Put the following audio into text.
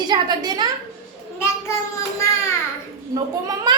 तिच्या हातात दे ना. नको मम्मा.